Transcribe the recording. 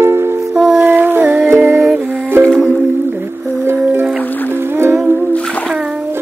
Forward and rippling.